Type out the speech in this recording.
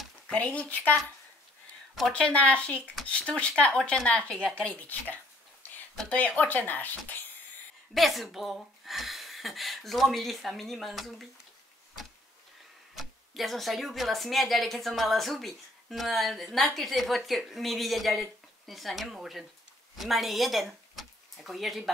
Krivička, očenášik, stužka, očenášik a krivička. Toto je očenášik. Bez zubov. Zlomili sa mi, nemám zuby. Ja som sa ľúbila smiať, ale keď som mala zuby. No a na každej fotke mi vidieť, ale sa nemôžem. Mám jeden, ako Ježiba.